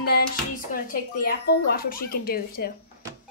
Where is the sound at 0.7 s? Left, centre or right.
Left.